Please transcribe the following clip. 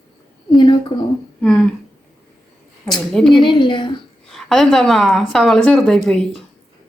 ഇങ്ങനെ വെക്കണോ? അതല്ലേ. ഇങ്ങനെയല്ല. അതെന്താന്നാ, സവാള ചെറുതായി പോയി.